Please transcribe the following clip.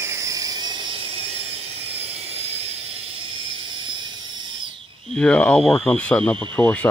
Yeah, I'll work on setting up a course